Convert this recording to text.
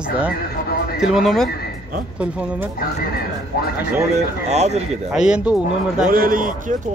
Da. Telefon nomer? Telefon nomer? Nomer hozirgida. Ha, endi u nomerdan 052.